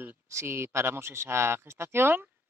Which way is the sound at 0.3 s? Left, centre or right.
Right.